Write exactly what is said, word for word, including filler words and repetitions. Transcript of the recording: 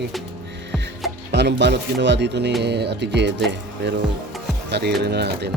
Paano balot ginawa dito ni Ate Jede. Pero kariri na natin.